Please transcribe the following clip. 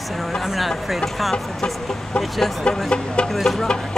You know, I'm not afraid of cops. It was wrong.